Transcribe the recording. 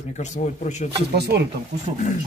Мне кажется, вот проще отсюда. Сейчас посмотрим, там кусок.